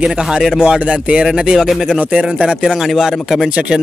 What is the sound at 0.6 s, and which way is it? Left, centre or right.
Speech, right.